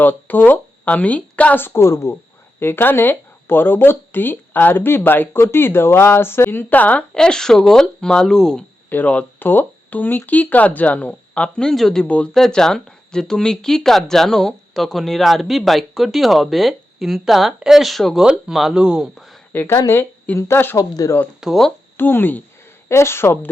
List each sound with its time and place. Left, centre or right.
0.0 s speech: left
7.1 s speech: centre
8.9 s speech: left; by 12.0 s centre
12.0 s speech: centre
19.6 s speech: left
20.7 s speech: left
21.4 s speech: centre
21.9 s speech: left